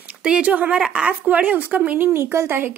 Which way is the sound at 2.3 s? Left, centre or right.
Right.